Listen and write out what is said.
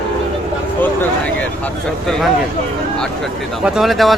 70 ভাঙে, 70 ভাঙে। 68 দাম। কত হলে দেওয়া?